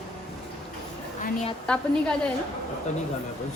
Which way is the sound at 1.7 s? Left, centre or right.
Centre.